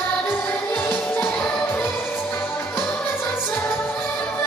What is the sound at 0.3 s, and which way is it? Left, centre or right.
Music, left.